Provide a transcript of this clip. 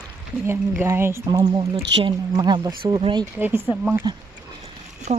Ayan guys, namumulot siya ng mga basura guys sa mga.